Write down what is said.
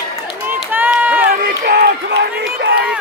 Come on, Nico! Come on, Nico!